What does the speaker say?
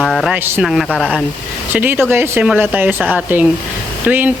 Rice ng nakaraan. So dito guys, simula tayo sa ating 20.